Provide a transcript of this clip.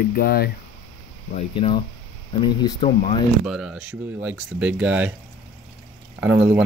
Big guy. Like, you know, I mean, he's still mine, but she really likes the big guy. I don't really want